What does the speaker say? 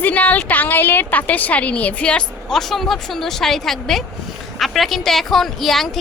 Original টাঙ্গাইলের তাঁতের শাড়ি নিয়ে। ভিউয়ার্স, অসম্ভব সুন্দর শাড়ি থাকবে। আপনারা কিন্তু এখন ইয়াং।